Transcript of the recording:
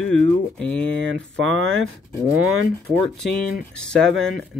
2 and 5, 1, 14, 7,